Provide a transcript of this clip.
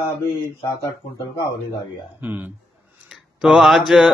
अभी 7-8 कुंटल का एवरेज आ गया है। तो आज।